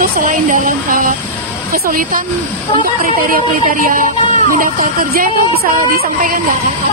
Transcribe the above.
Selain dalam kesulitan untuk kriteria-kriteria mendaftar kerja itu bisa disampaikan nggak?